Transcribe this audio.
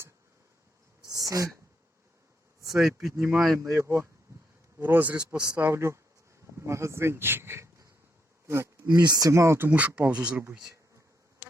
Все. Цей піднімаємо, на його в розріз поставлю магазинчик. Так, місця мало, тому що паузу зробити.